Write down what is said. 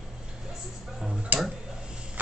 On the card.